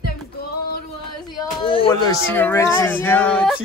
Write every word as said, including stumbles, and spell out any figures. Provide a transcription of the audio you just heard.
Them gold ones, yo. Oh, look, she rich as hell.